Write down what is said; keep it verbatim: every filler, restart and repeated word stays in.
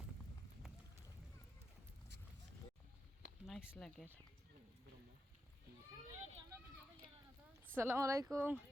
Nice লাগে। আসসালামু আলাইকুম।